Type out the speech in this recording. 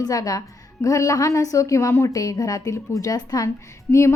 जागा. घर लहान असो किंवा मोठे, घरातील पूजास्थान नियम.